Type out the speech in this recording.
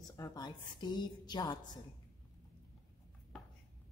Are by Steve Johnson.